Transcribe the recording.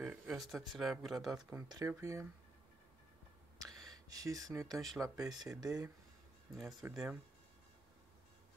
Ăsta ți l-ai upgradat cum trebuie. Și să ne uităm și la PSD. Ia să vedem.